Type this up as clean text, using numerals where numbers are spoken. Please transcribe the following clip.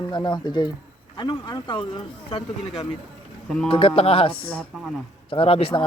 Ano, TJ. Anong tawag? Saan to ginagamit? Sa mga Kagat ng ahas. Lahat ng ano. Tsaka rabies ng